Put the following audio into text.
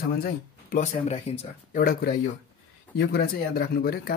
भने चाहिँ plus M राखिन्छ। एउटा कुरा यो कुरा चाहिँ याद राख्नु पर्यो।